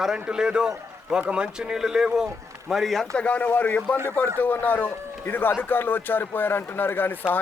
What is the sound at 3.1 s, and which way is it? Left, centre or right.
A man's voice, centre.